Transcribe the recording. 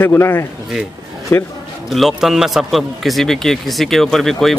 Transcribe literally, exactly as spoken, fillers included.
गुनाह है जी। फिर लोकतंत्र में सबको किसी भी किसी के ऊपर भी कोई।